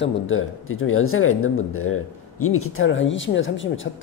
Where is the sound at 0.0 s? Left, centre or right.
Left.